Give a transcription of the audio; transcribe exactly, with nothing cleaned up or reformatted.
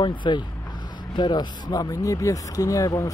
Słońce i teraz mamy niebieskie niebo.